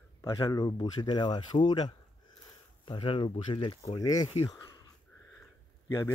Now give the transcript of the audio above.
Pasan los buses de la basura, pasan los buses del colegio. Ya.